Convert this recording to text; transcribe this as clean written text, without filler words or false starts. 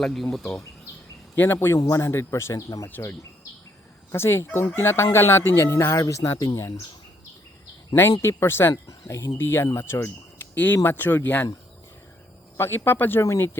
Yung buto, yan na po yung 100% na matured. Kasi kung tinatanggal natin yan, hinaharvest natin yan, 90% ay hindi yan matured. Immatured yan. Pag ipapagerminate.